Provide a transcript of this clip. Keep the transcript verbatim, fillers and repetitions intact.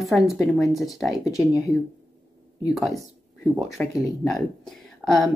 My friend's been in Windsor today, Virginia, who you guys who watch regularly know. Um,